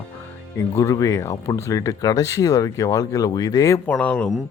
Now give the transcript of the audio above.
என் குருவே அப்படின்னு சொல்லிட்டு கடைசி வரைக்கும் வாழ்க்கையில் உயிரே போனாலும்.